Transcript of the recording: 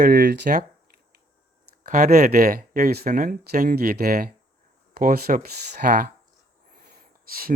열작, 가래래, 여기서는 쟁기래, 보섭사.